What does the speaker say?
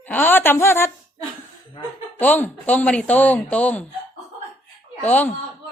อ๋อตามโทรทัศน์ ตรงตรงมานี่ตรงตรง ตรง